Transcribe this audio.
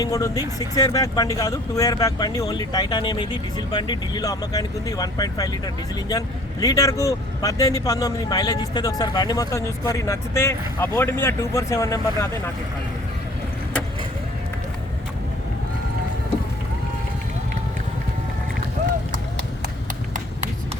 కూడా ఉంది. 6 air bag బండి కాదు, 2 ఎయిర్ బ్యాగ్ బండి. ఓన్లీ టైటానియం ఇది. డీజిల్ బండి, ఢిల్లీలో అమ్మకానికి ఉంది. 1.5 litre diesel engine. లీటర్కు 18-19 mileage ఇస్తుంది. ఒకసారి బండి మొత్తం చూసుకోరి. నచ్చితే ఆ బోర్డు మీద 247 నెంబర్ నాదే, నాకు కాల్ చేయండి.